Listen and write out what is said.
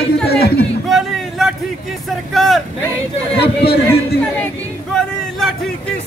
गोली लाठी की सरकार नहीं चलेगी। गोली लाठी की।